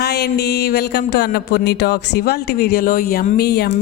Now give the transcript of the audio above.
Hi అండి, welcome to Annapurni talks. ఇవాల్టి వీడియోలో యమ్మీ.